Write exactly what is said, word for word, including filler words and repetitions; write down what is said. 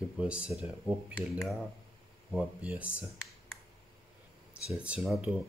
Che può essere o P L A o A B S. Selezionato.